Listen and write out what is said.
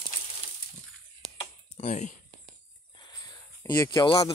Aí. E aqui ao lado.